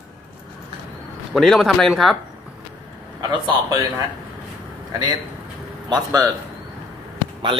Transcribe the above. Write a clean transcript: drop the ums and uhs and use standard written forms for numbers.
วันนี้เรามาทำอะไรกันครับ มาทดสอบปืนฮะ อันนี้ Mossberg มา